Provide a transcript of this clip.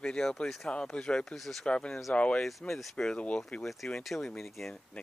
Video, please comment, please rate, please subscribe, and as always, may the spirit of the wolf be with you until we meet again next.